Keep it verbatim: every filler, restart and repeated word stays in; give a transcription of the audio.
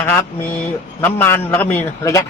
นะครับ มีน้ำมันแล้วก็มีระยะ